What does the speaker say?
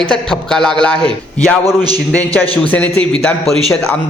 ठपका लागला आहे. यावरून शिंदेच्या शिवसेनेचे विधान परिषद आमदार.